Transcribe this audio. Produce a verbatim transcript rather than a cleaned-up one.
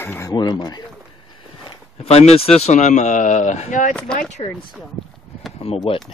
What am I? If I miss this one, I'm a... No, it's my turn still. I'm a what?